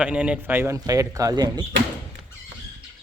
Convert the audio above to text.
5985158 call చేయండి.